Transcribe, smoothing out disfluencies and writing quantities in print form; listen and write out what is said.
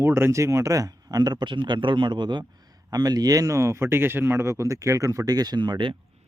3 drenching ಮಾಡ್ರೆ 100% control ಮಾಡ್ಬೋದು. ಆಮೇಲೆ ಏನು ಫರ್ಟಿಗೇಷನ್ ಮಾಡಬೇಕು ಅಂತ ಕೇಳ್ಕೊಂಡು ಫರ್ಟಿಗೇಷನ್ ಮಾಡಿ.